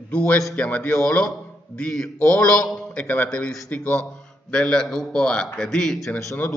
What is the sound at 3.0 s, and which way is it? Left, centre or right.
A man's voice, left.